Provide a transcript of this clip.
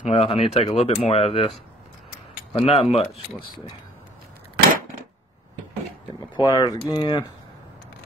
Well, I need to take a little bit more out of this, but not much. Let's see. Get my pliers again.